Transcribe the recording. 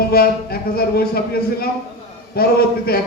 1000 বই ছাপিয়েছিলাম, পরবর্তীতে।